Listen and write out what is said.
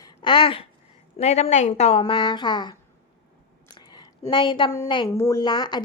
อ่ะ ในตำแหน่งต่อมาค่ะ ในตำแหน่งมูลละอ